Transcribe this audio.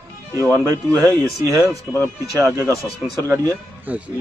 ये 1/2 है, एसी है, उसके बाद पीछे आगे का सस्पेंसर गाड़ी है।